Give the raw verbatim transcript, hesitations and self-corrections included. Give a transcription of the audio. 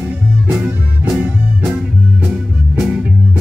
(no speech)